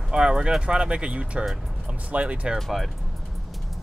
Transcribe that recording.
All right, we're gonna try to make a U-turn. I'm slightly terrified.